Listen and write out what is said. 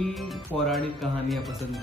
पौराणिक कहानियाँ पसंद।